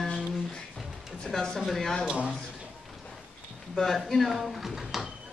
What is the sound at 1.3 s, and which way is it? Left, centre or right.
Speech, centre.